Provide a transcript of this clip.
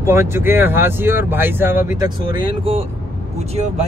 पहुंच चुके हैं हांसी और भाई साहब अभी तक सो रहे हैं। इनको पूछिए भाई।